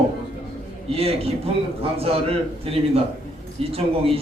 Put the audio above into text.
이에 깊은 감사를 드립니다.